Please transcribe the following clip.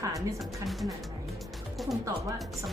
ฐานเนี่ยสำคัญขนาดไหน ก็คงตอบว่าสำ